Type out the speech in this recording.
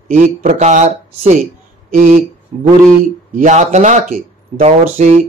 एक प्रकार से एक बुरी यातना के दौर से।